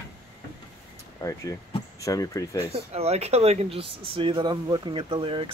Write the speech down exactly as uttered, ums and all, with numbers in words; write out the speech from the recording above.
All right, Drew, show him your pretty face. I like how they can just see that I'm looking at the lyrics.